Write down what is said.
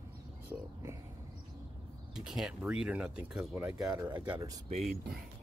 So she can't breed or nothing because when I got her spayed.